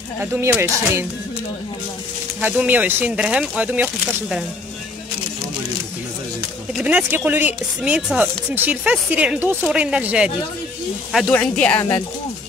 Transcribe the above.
هادو 120، هادو 120 درهم وهادو 115 درهم. هاد البنات كيقولوا لي سميت تمشي لفاس سيري عنده صوري لنا الجديد. هادو عندي أمل.